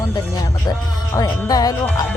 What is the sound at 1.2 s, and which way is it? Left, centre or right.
Speech, left.